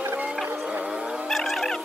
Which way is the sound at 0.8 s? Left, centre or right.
Centre.